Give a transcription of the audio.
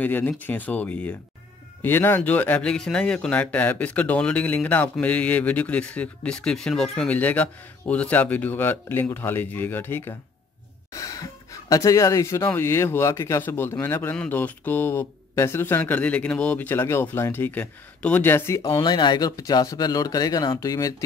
मेरी अर्निंग 600 हो गई है। ये ना जो एप्लीकेशन है ये कनेक्ट ऐप, इसका डाउनलोडिंग लिंक ना आपको मेरी ये वीडियो के डिस्क्रिप्शन बॉक्स में मिल जाएगा, उधर से आप वीडियो का लिंक उठा लीजिएगा, ठीक है। अच्छा यार इशू ना ये हुआ कि क्या उसे बोलते हैं, मैंने अपने ना दोस्त को वो पैसे तो सेंड कर दिए, लेकिन वो अभी चला गया ऑफलाइन, ठीक है। तो वो जैसे ही ऑनलाइन आएगा और 50 रुपये लोड करेगा ना, तो ये मेरे।